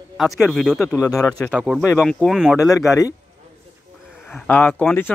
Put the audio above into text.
আজকের ভিডিওতে তুলে ধরার চেষ্টা করব এবং কোন মডেলের গাড়ি, কন্ডিশন।